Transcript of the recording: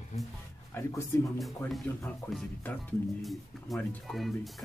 Ariko simpamya ko hari ibyo ntakoze bitatumye ntwara igikombe.